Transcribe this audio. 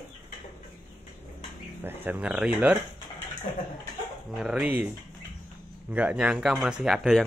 Wah, jan ngeri, lur. Ngeri. Nggak nyangka masih ada yang